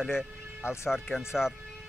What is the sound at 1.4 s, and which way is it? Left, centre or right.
Speech, left.